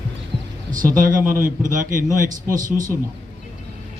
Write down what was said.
స్వతహాగా మనం ఇప్పుడు దాకా ఎన్నో ఎక్స్పోస్ చూస్తున్నాం.